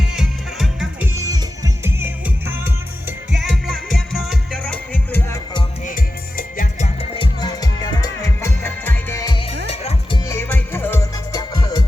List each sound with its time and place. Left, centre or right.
0.0 s music: centre
5.8 s music: left
10.2 s music: centre